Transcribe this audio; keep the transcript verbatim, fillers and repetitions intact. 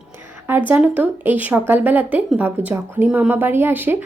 আর জানো তো, এই সকালবেলাতে বাবু যখনই মামা বাড়ি আসে।